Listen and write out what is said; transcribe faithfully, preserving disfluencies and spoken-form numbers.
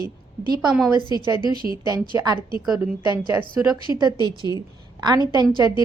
दीप अमावस्येच्या दिवशी त्यांची आरती करून त्यांच्या सुरक्षिततेची आणि त्यांच्या.